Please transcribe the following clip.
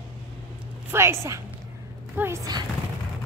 Força! Força!